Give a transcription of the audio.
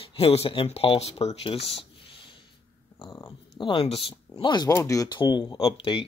It was an impulse purchase. I just might as well do a tool update.